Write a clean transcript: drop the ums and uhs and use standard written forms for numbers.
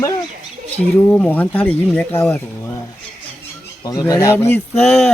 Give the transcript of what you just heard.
શીરો મોહનથાળ એવી મેક આવે છે. વેળાની છે.